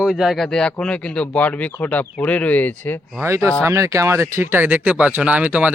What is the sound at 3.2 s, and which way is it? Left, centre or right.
Speech, right.